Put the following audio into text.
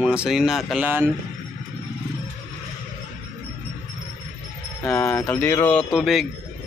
Mga sanina, kalan, kaldero, tubig.